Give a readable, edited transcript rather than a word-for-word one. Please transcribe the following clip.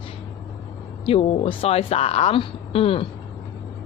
อยู่ซอย3